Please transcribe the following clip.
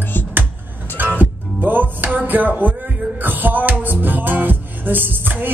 You both forgot where your car was parked. Let's just take.